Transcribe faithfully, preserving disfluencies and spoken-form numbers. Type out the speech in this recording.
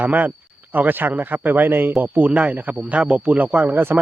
ามารถเอากระชังนะครับไปไว้ในบ่อปูนได้นะครับผมถ้าบ่อปูนเรากว้างเราก็สามารถ